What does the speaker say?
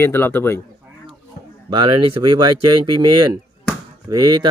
មានត្រឡប់ទៅវិញ។ បាទ ឥឡូវនេះសវីវាយជើងពីមានវីទៅ។